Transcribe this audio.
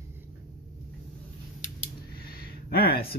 Alright, so